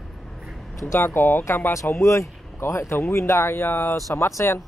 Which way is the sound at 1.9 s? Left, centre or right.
Left.